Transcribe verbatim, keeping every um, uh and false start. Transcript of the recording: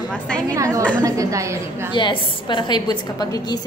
Ano ginagawa mo? Nagda-diary ka? Yes, para kay Boots kapag gigising.